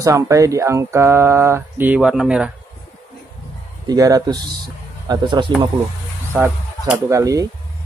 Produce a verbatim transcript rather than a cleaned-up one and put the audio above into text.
Sampai di angka di warna merah tiga ratus atau seratus lima puluh satu kali.